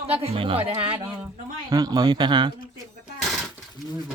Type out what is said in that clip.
แล้วก็สิบ่ค่อยได้หาดอก บ่มีไผหา หึบ่มีไผหา